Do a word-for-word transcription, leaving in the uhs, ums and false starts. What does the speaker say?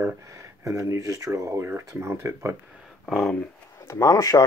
And then you just drill a hole here to mount it. But um, the monoshock.